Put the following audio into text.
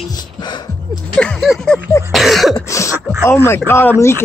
Oh my god, I'm leaking.